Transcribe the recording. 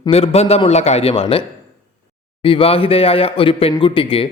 നിർബന്ധമുള്ള കാര്യമാണ്. വിവാഹിതയായ ഒരു പെൺകുട്ടിക്ക്